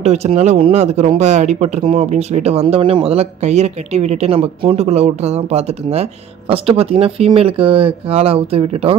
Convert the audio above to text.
வச்சிருந்தால இன்னும் அதுக்கு ரொம்ப அடிபட்டிருக்குமோ அப்படின்னு சொல்லிட்டு வந்தவொடனே முதல்ல கயிறை கட்டி விட்டுட்டு நம்ம கூண்டுக்குள்ளே விட்றதான் பார்த்துட்டு இருந்தேன். ஃபஸ்ட்டு பார்த்தீங்கன்னா ஃபீமேலுக்கு காலை அவுத்து விட்டுட்டோம்.